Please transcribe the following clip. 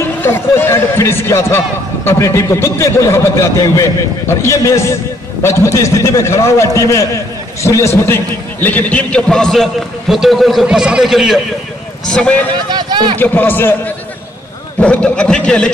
Compose and finish किया था अपनी टीम को द्वितीय गोल यहां पर दिलाते हुए। और ये मैच मजबूती स्थिति में खड़ा हुआ टीम है सूर्य स्पोर्टिंग, लेकिन टीम के पास वो दो गोल को बचाने के लिए समय उनके पास बहुत अधिक है।